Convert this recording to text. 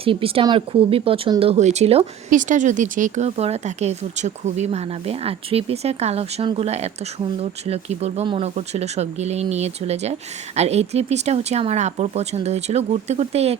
Three পিসটা আমার খুবই পছন্দ হয়েছিল। পিসটা যদি যে কেউ পরে তাকে হচ্ছে খুবই মানাবে। আর থ্রি পিসের কালেকশনগুলো এত সুন্দর ছিল, কি বলবো, মনে করছিল সবগুলোই নিয়ে চলে যায়। আর এই থ্রি পিসটা হচ্ছে আমার আপুর পছন্দ হয়েছিল। ঘুরতে ঘুরতে এই।